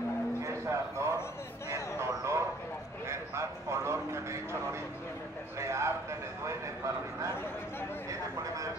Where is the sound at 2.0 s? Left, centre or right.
Right.